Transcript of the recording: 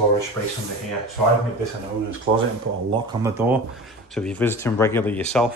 Storage space under here. So I'd make this an owner's closet and put a lock on the door. So if you're visiting regularly yourself,